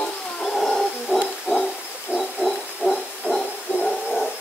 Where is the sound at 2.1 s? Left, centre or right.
Centre.